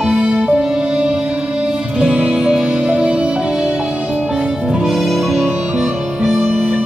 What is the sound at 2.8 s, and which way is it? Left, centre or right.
Music, right.